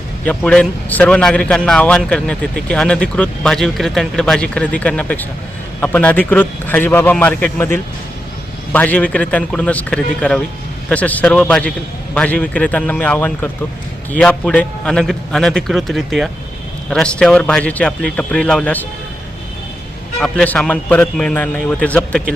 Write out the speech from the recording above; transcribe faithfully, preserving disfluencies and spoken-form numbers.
यापुढे सर्व नागरिकांना आवाहन करण्यात येते की अनधिकृत भाजी विक्रेत्यांकडे भाजी खरेदी करण्यापेक्षा आपण अधिकृत हाजीबाबा मार्केटमधील भाजी विक्रेत्यांकडूनच खरेदी करावी. तसेच सर्व भाजी भाजी विक्रेत्यांना मी आवाहन करतो की यापुढे अनग अनधिकृतरित्या रस्त्यावर भाजीची आपली टपरी लावल्यास आपले सामान परत मिळणार नाही व ते जप्त केले.